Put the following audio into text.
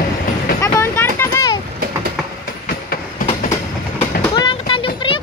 Ke Bonkarta guys. Pulang ke Tanjung Priok.